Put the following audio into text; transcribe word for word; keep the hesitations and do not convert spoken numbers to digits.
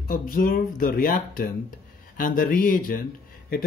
Observe the reactant and the reagent, it